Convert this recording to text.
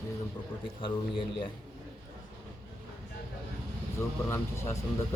एकदम प्रकृती खालवून गेली आहे. जोपर्यंत आमचे शासन दखल.